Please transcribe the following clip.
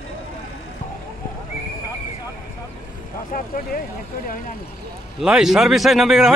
ल है, सर्भिस चाहिँ नबिग्र।